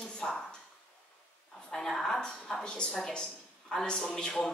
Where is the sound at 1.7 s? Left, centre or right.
Centre.